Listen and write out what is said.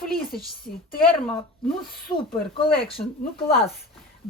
Флісочці, термо, ну супер, collection, ну клас.